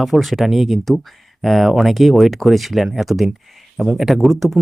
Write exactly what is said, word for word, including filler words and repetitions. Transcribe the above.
ফলাফল সেটা নিয়ে কিন্তু অনেকেই ওয়েট করেছিলেন এতদিন এবং এটা গুরুত্বপূর্ণ।